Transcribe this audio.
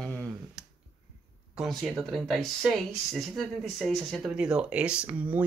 Con 136, de 136 a 122 es muy